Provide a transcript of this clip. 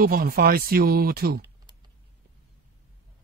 0.5 CO2。